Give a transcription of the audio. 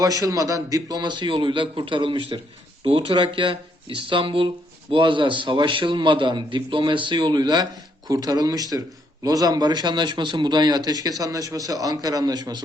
Savaşılmadan diplomasi yoluyla kurtarılmıştır. Doğu Trakya, İstanbul, Boğazlar savaşılmadan diplomasi yoluyla kurtarılmıştır. Lozan Barış Anlaşması, Mudanya Ateşkes Anlaşması, Ankara Anlaşması.